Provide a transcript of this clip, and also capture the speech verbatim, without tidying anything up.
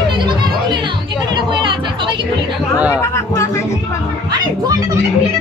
হ্যাঁ।